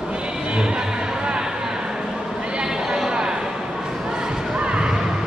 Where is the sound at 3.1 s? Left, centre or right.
Centre.